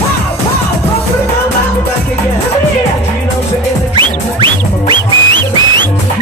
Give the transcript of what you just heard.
Back again.